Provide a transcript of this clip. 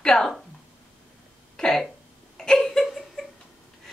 Go. Okay.